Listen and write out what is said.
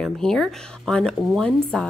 Here on one side.